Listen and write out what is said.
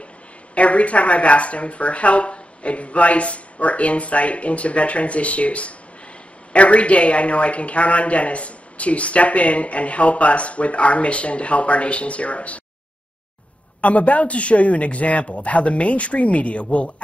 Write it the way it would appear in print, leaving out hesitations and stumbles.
Every time I've asked him for help, advice, or insight into veterans issues. Every day I know I can count on Dennis to step in and help us with our mission to help our nation's heroes. I'm about to show you an example of how the mainstream media will